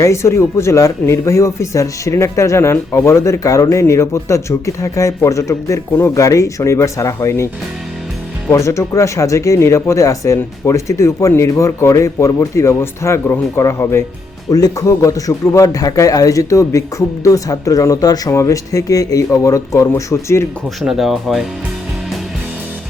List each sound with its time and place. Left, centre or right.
0.0 s speech: left
14.5 s speech: left
18.3 s speech: left
20.8 s speech: centre